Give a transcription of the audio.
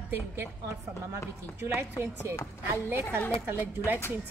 You get all from Mama Vicky. July 20th. Alert, alert, alert. July 20th.